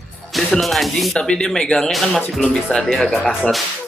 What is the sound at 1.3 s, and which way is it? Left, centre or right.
Speech, centre.